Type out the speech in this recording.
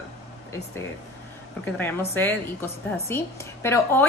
porque traíamos sed y cositas así. Pero hoy